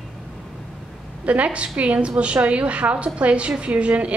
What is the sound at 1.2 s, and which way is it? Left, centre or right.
A woman's voice, right.